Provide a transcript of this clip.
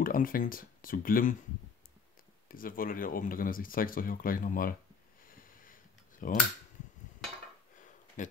Gut anfängt zu glimmen. Diese Wolle, die da oben drin ist. Ich zeige es euch auch gleich nochmal. So.